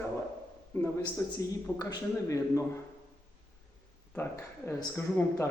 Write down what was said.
На виставці її поки ще не видно. Так, скажу вам так.